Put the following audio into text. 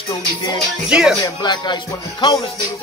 School, you dig? Yeah. My man Black Ice, one of the coldest niggas.